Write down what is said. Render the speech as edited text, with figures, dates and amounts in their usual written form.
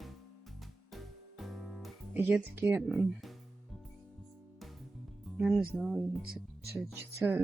Є такі, я не знаю, чи це.